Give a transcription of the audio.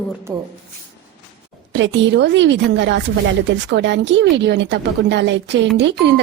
తూర్పు. ప్రతిరోజు ఈ విధంగా రాశి ఫలాలు తెలుసుకోవడానికి వీడియోని తప్పకుండా లైక్ చేయండి. క్రింద